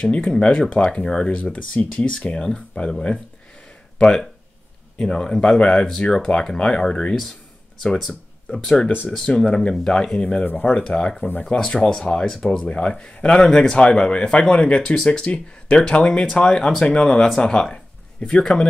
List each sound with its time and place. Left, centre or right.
0.3 s speech: left